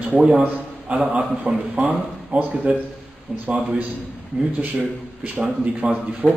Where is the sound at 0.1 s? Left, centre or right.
Right.